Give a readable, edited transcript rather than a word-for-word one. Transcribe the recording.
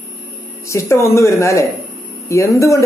ശിഷ്ടം 1 വരുന്ന അല്ലെ? എന്തുകൊണ്ട്?